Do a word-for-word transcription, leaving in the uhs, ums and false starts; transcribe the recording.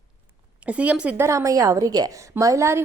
CM Siddaramaiah ಅವರಿಗೆ ಮೈಲಾರಿ.